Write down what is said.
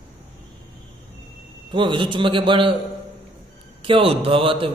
તો વિદ્યુત ચુંબકીય બળ કેવો ઉદ્ભવ? તો